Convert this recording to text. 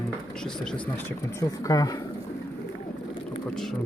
316 końcówka. Tu patrzymy.